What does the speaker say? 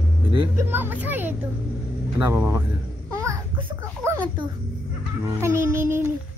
Ini? Itu mama saya itu. Kenapa mamanya? Mama aku suka uang itu. Ini.